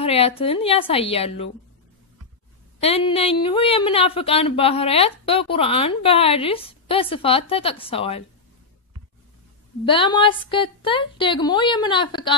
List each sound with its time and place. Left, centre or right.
0.0 s a woman's voice: centre
2.8 s a woman's voice: centre
9.8 s a woman's voice: centre